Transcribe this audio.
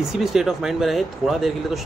किसी भी state of mind में रहे, थोड़ा देर के लिए तो।